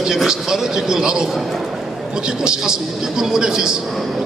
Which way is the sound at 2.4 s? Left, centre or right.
Centre.